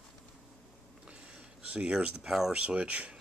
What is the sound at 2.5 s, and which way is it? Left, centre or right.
Speech, right.